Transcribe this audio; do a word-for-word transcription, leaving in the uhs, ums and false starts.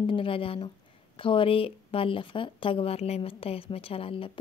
እንድንረዳ ነው። ከወሬ ባለፈ ተግባር ላይ መታየት መቻል አለበት።